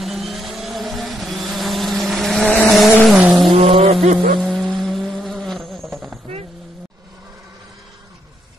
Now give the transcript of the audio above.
(no speech)